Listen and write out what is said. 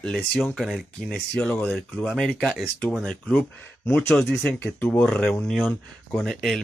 lesión con el kinesiólogo del Club América, estuvo en el club. Muchos dicen que tuvo reunión con el